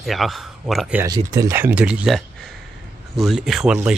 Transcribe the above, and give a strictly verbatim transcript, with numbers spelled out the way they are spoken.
رائعة ورائعة جدا، الحمد لله. الإخوان الله.